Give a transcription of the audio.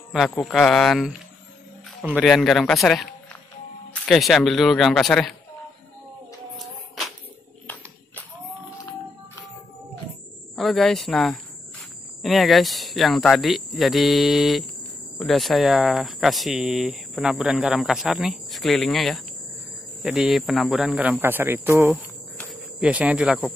Melakukan pemberian garam kasar ya. Oke, saya ambil dulu garam kasar ya. Halo guys, nah ini ya guys yang tadi, jadi udah saya kasih penaburan garam kasar nih sekelilingnya ya. Jadi penaburan garam kasar itu biasanya dilakukan.